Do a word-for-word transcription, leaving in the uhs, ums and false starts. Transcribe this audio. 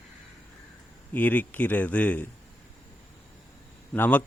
இருக்கிறது. நமக்கு.